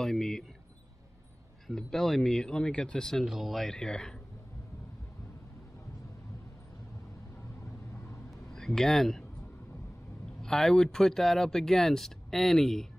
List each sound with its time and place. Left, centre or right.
0.0 s speech: centre
1.7 s speech: centre
3.3 s speech: centre
7.6 s vehicle: left
8.5 s speech: centre
10.4 s speech: centre